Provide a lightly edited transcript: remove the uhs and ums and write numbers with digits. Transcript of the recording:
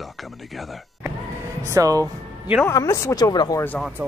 All coming together. So, you know, I'm going to switch over to horizontal.